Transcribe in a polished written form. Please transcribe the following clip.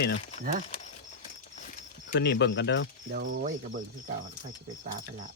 นะ คืนนี้เบิ่งกันเด้อ โดย ก็เบิ่งคือเก่า ค่อยสิไปปาไปละ